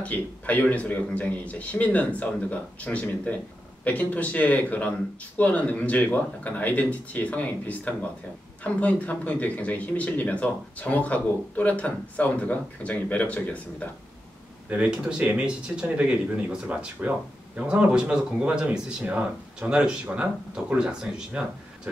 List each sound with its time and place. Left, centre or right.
0.0 s a man's voice: left
14.7 s speech: centre